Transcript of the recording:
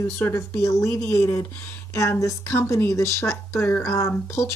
Sort of be alleviated, and this company, the Schlechter Poultry